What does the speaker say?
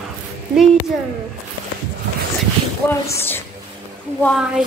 Lizard was why.